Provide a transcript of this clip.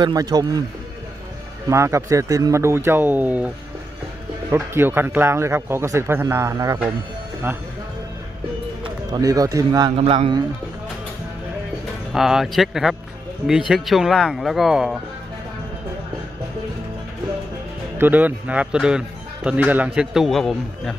มาชม มากับเสียตินมาดูเจ้า รถเกี่ยวคันกลางเลยครับของเกษตรพัฒนานะครับผมนะ ตอนนี้ก็ทีมงานกำลัง เช็คนะครับมีเช็คช่วงล่างแล้วก็ ตัวเดินนะครับตัวเดินตอนนี้กำลังเช็คตู้ครับผมนะ